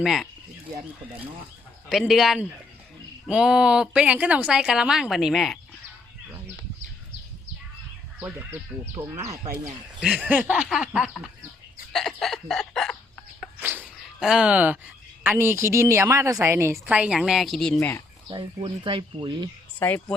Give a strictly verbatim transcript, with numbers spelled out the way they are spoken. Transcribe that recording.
แม่ เป็นเดือนคนละเนาะ เป็นเดือนโอ้เป็นอย่างก็ต้องใส่กะละมังบัดนี้แม่ ว่าอยากไปปลูกทงหน้าไปเนี่ย เออ อันนี้ขี้ดินเนี่ยเอามาแต่ใส่นี่ใส่หยังแน่ขี้ดินแม่ ใส่ฝุ่นใส่ปุ๋ย ใส่ปุ๋ย.